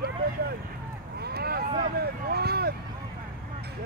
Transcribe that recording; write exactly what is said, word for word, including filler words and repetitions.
Seven, one.